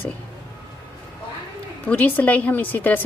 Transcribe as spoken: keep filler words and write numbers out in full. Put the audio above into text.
पूरी सिलाई हम इसी तरह से।